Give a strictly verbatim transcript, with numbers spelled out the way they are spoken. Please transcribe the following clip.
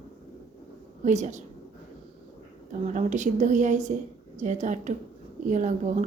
হয়ে যার। তো মোটামুটি সিদ্ধ হয়ে আইছে, যেহেতু একটু ইয়ে লাগবো এখন।